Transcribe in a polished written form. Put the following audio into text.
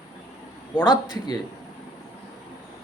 পড়ার থেকে।